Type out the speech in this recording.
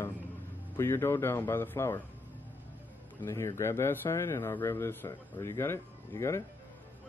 Put your dough down by the flour. And then here, grab that side and I'll grab this side. Or you got it? You got it?